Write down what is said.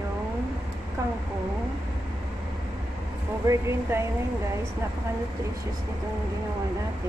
Yung kangkong. Overgreen tayo ngayon, guys. Napaka-nutritious nitong ginawa natin.